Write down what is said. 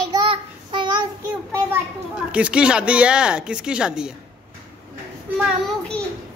आएगा और मैं उसके ऊपर बैठूंगा। किसकी शादी है? किसकी शादी है? मामू की।